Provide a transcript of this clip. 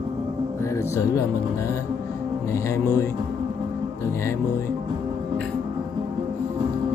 Đây lịch sử là mình đã ngày 20, từ ngày 20.